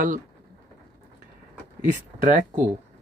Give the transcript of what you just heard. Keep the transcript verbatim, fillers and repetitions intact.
इस ट्रैक को।